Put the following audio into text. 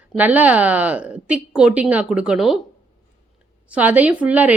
நல்லா திக் கோட்டிங்காக கொடுக்கணும். ஸோ அதையும் ஃபுல்லாக.